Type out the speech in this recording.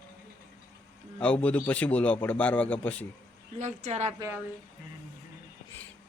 આવું બધું પછી બોલવા પડે 12 વાગ્યા પછી. લેક્ચર આપે હવે.